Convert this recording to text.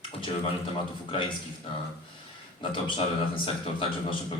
Oddziaływaniu tematów ukraińskich na te obszary, na ten sektor, także w naszym programie.